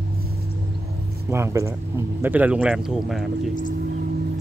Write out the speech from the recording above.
วางไปแล้วไม่เป็นไรโรงแรมโทรมาเมื่อกี้